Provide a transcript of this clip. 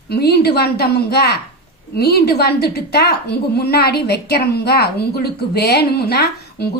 மீண்டு வந்தோமுங்க. மீண்டு வந்துட்டு தான் உங்கள் முன்னாடி வைக்கிறோமுங்க. உங்களுக்கு வேணும்னா உங்கள்.